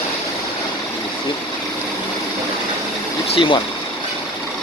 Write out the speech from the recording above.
24 ม้วน